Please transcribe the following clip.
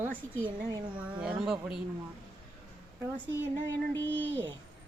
ரோசிக்கு என்ன வேணுமா? எறும்பை பிடிக்கணுமா? ரோசி என்ன வேணும்டி?